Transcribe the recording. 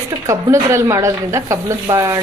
ಕಬ್ಬಣದ್ರಲ್ಲಿ ಮಾಡೋದ್ರಿಂದ ಕಬ್ಬಣದ.